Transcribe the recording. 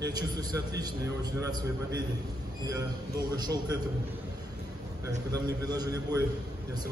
Я чувствую себя отлично, я очень рад своей победе. Я долго шел к этому. Когда мне предложили бой, я сразу